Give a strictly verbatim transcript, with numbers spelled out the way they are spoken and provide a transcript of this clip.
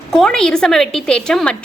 கோண இருசம வெட்டி தேற்றம் மற்றும்.